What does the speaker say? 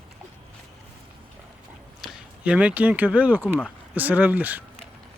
Yemek yiyen köpeğe dokunma. Isırabilir.